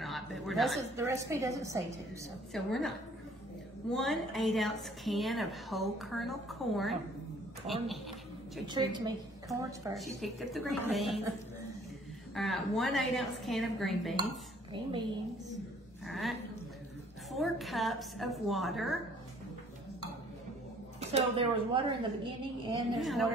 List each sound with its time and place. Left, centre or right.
0.0 s a woman's voice: centre
3.9 s a woman's voice: centre
8.6 s a woman's voice: centre
12.4 s a woman's voice: centre
14.7 s a woman's voice: centre
16.1 s a woman's voice: centre
21.7 s a woman's voice: centre
22.9 s a woman's voice: centre